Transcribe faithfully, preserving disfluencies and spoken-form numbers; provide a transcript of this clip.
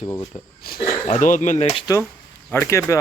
ಹೋಗುತ್ತೆ. ಅದು ಹೋದ್ಮೇಲೆ ನೆಕ್ಸ್ಟು ಅಡಿಕೆ.